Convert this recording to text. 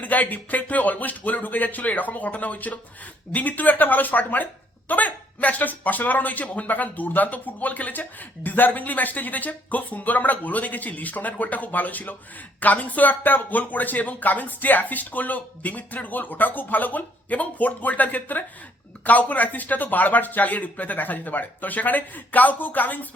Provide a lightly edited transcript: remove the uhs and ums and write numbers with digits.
গায়ে ডিফ্লেক্ট হয়ে অলমোস্ট গোলে ঢুকে যাচ্ছিল, এরকম ঘটনা হয়েছিল। দিমিত্রি একটা ভালো শট মারে। তবে ম্যাচটা অসাধারণ হয়েছে, মোহনবাগান দুর্দান্ত ফুটবল খেলেছে, ডিজার্ভিংলি ম্যাচটা জিতেছে। খুব সুন্দর আমরা গোলও দেখেছি, লিস্টনের গোলটা খুব ভালো ছিল, কামিংসও একটা গোল করেছে এবং কামিংস যে অ্যাসিস্ট করলো দিমিত্রির গোল, ওটাও খুব ভালো গোল। এবং ফোর্থ গোলটার ক্ষেত্রে কাউকোর অ্যাসিস্টটা তো বারবার চালিয়ে রিপ্লেতে দেখা যেতে পারে। তো সেখানে কাউকো, কামিংস।